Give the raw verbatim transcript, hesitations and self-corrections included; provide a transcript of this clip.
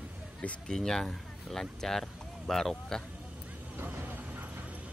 Rizkinya lancar, barokah.